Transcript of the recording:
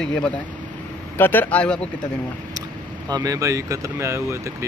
ये बताएं, कतर आए हुए आपको कितना दिन हुआ? हमें भाई कतर में आए हुए तकरीबन।